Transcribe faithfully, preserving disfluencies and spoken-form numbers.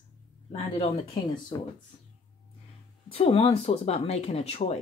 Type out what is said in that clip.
Landed on the King of Swords. Two of Wands talks about making a choice.